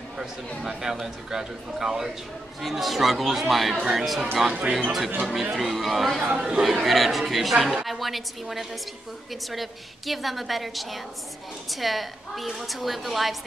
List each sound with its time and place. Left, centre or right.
0.6 s a man's voice: centre
4.5 s speech: right
5.2 s speech: centre
6.3 s speech: centre